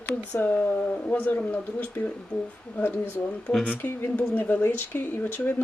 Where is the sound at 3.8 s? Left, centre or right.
Left.